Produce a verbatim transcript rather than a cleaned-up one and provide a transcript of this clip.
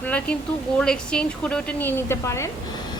আপনারা কিন্তু gold exchange করে ওটা নিয়ে নিতে পারেন।